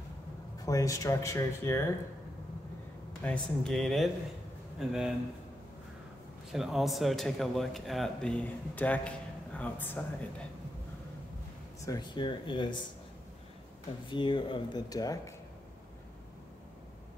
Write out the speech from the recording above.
Play structure here, nice and gated. And then we can also take a look at the deck outside. So here is a view of the deck.